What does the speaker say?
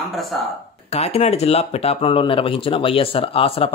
ప్రసాద్. కాకినాడ జిల్లా పిఠాపురంలో నిర్వహించిన వైఎస్ఆర్ ఆసరా.